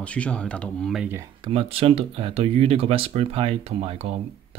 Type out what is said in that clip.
輸出係達到5 A 嘅。咁啊，相對對於呢個 Raspberry Pi 同埋個。